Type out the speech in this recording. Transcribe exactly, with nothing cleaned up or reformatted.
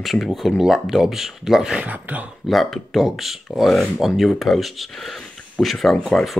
Some people call them lap dobs, lap, lap, dog, lap dogs um, on the other posts, which I found quite funny.